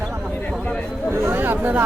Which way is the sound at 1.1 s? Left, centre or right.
Right.